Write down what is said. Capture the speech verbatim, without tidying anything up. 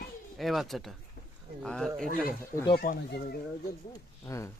এই বাচ্চাটা। আর এটা এটাও পান আছে ভাই। হ্যাঁ।